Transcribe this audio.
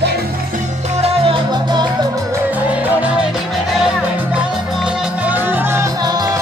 Cintura de aguacate, mujer.